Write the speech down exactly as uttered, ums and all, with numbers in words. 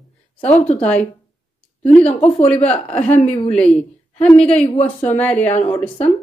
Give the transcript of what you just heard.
Sababtu tahay, dunidan qof waliba hami buu leeyahy. Hamigaygu waa Somaliland oo dhisan.